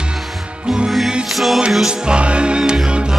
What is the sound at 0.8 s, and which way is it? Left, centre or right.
Music, centre.